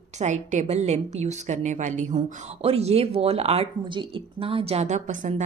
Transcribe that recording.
Side table lamp use करने वाली हूँ। और ये वॉल आर्ट मुझे इतना ज़्यादा पसंद।